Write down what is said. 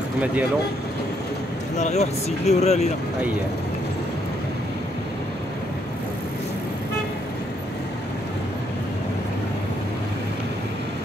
الخدمة ديالو. حنا راه غير واحد السيد اللي ورا لينا. اييه.